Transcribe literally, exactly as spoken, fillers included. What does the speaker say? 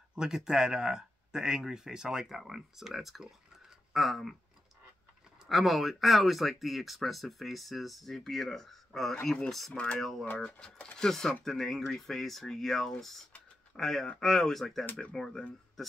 Look at that, uh, the angry face. I like that one, so that's cool. Um, I'm always, I always like the expressive faces, be it a, a evil smile or just something angry face or yells. I, uh, I always like that a bit more than the